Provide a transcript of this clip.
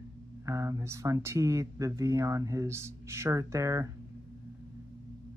His fun teeth, the V on his shirt there.